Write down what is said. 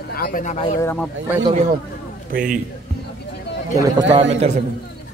Ah, pues nada más ahí lo hubiéramos puesto, viejo. Pues, ¿qué les costaba meterse, pues?